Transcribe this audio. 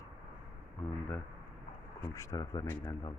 Onun da komşu taraflarına giden dalları.